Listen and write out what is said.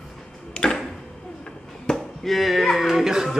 Yeay.